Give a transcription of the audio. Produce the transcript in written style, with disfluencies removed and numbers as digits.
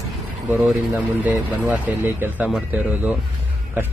ಗೊರೂರಿಂದ ಮುಂದೆ ಬನವಾಸಿಯಲ್ಲಿ ಕೆಲಸ ಮಾಡ್ತಾ ಇರೋದು. ಕಷ್ಟ.